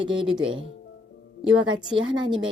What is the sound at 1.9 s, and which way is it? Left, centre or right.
Speech, centre.